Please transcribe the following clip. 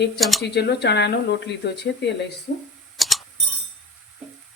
1 ચમચી જેટલો ચણાનો લોટ લીધો છે તે લઈશું.